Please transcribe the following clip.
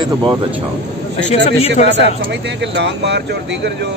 तो बहुत अच्छा होता। शेख साहब, ये थोड़ा सा आप समझते हैं कि लॉन्ग मार्च और दीगर जो।